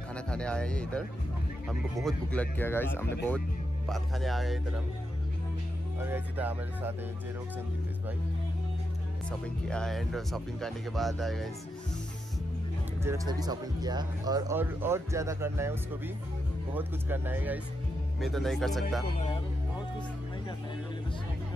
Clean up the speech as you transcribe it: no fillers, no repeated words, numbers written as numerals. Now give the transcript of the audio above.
खाना खाने आए हैं इधर, हमको बहुत भूख लग गया गाइस, हमने बहुत भात खाने आ गए इधर हम। और गाइस इधर हमारे साथ है जेरोक्स एंड जितेश भाई। शॉपिंग किया एंड शॉपिंग करने के बाद आए गाइस, जेरोक्स ने भी शॉपिंग किया और ज़्यादा करना है उसको भी, बहुत कुछ करना है गाइस, मैं तो नहीं कर सकता। बहुत कुछ नहीं करना है।